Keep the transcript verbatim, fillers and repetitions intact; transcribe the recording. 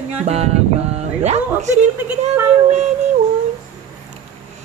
Baba Black Sheep, have you any wool?